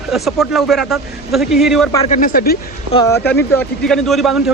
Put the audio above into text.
सपोर्टला उभे राहतात. जसं की ही रिव्हर पार करण्यासाठी त्यांनी ठिकठिकाणी दोरी बांधून ठेवली.